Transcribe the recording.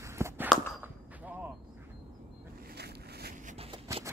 Go Hawks.